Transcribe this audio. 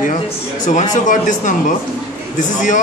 So once you got this number, this is your